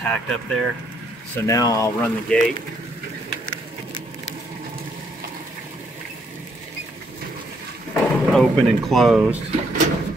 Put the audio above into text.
Tacked up there. So now I'll run the gate. Open and closed.